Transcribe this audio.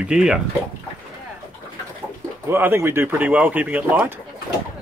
Gear. Well, I think we do pretty well keeping it light.